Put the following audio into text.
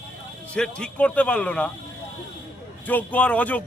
সে ঠিক করতে পারলো না যোগ্য আর অযোগ্য।